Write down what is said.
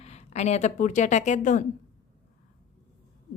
आणि आता पुढच्या टाक्यात 2.